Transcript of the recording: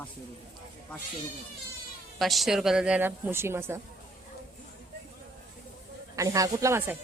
500 रुपये. 500 रुपयाला देणार मुशी मासा. आणि हा कुठला मासा आहे?